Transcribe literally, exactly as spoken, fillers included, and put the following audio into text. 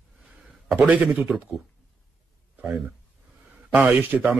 A podejte mi tu trubku. Fajn. A ještě tam.